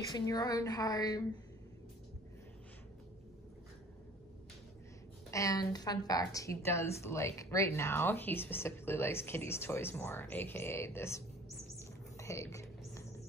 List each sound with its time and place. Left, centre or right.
0.1 s speech: centre
5.3 s speech: centre
11.8 s rodents: centre